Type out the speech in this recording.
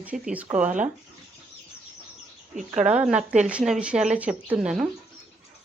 తీసుకోవాలా. ఇక్కడ నాకు తెలిసిన విషయాలే చెప్తున్నాను.